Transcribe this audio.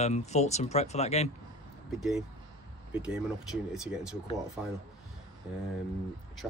Thoughts and prep for that game? Big game, an opportunity to get into a quarter-final.